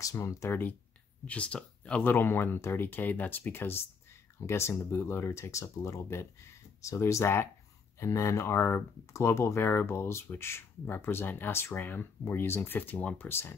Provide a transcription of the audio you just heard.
Maximum 30, just a little more than 30K. That's because I'm guessing the bootloader takes up a little bit. So there's that. And then our global variables, which represent SRAM, we're using 51%.